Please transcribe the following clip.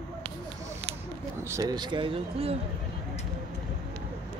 Looks like the sky's all clear.